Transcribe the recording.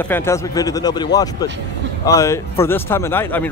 Fantasmic video that nobody watched, but for this time of night, I mean,